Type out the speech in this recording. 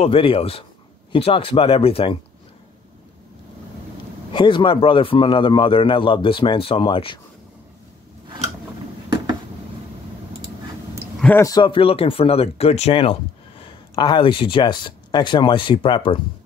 Videos. He talks about everything. He's my brother from another mother, and I love this man so much. So if you're looking for another good channel, I highly suggest XNYC Prepper.